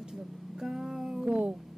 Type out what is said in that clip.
Go. Go.